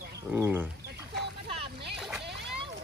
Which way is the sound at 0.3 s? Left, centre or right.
Centre.